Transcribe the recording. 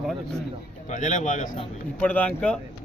ప్రజలే భాగస్వాములు. ఇప్పటిదాకా.